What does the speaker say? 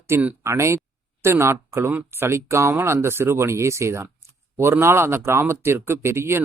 அனைத்து நாட்களும் சலிக்காமல் அந்த சிறுபணியை செய்தான். ஒரு நாள் அந்த கிராமத்திற்கு பெரிய